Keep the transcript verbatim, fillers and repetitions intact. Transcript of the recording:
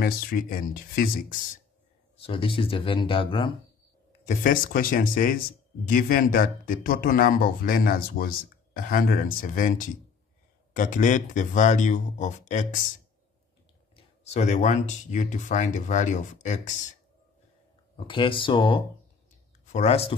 Chemistry and physics. So this is the Venn diagram. The first question says, given that the total number of learners was a hundred and seventy, calculate the value of x. So they want you to find the value of x. Okay, so for us to